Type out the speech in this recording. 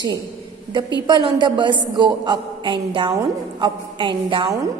છે. The people on the bus go up and down, up and down.